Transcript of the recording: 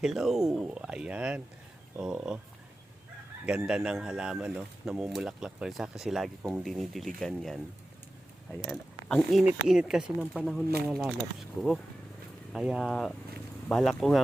Hello! Ayan. Oo. Ganda ng halaman, no? Namumulaklak pa rin siya kasi lagi kong dinidiligan yan. Ayan. Ang init-init kasi ng panahon, mga lalabs ko. Kaya balak ko nga.